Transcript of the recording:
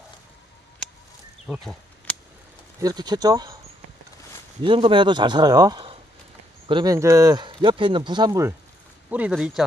이렇게 켰죠? 이 정도만 해도 잘 살아요. 그러면 이제 옆에 있는 부산물 뿌리들이 있지.